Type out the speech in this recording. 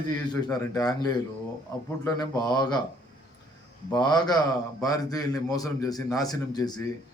చేసినారంటే ఆంగ్లేయులు అప్పట్లోనే బాగా బాగా భారతీయుల్ని మోసం చేసి నాశనం చేసి.